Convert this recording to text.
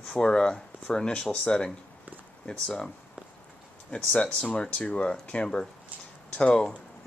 For initial setting, it's set similar to camber. Toe.